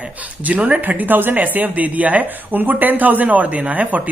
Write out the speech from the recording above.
है। जिन्होंने 30,000 SAF दे दिया है उनको 10,000 और देना है, 40।